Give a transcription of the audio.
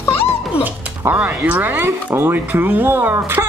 10. All right, you ready? Only 2 more.